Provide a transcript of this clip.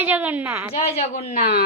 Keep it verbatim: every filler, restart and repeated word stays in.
Jagannath. Joy Jagannath.